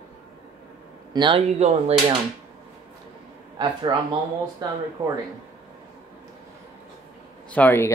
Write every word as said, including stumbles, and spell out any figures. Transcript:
Now you go and lay down. After I'm almost done recording. Sorry, you guys.